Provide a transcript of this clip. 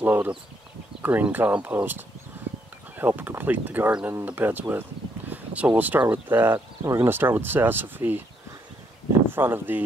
Load of green compost to help complete the garden and the beds with. So we'll start with that. We're going to start with Salsify in front of the